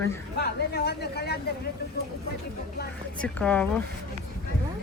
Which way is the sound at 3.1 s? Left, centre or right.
Centre.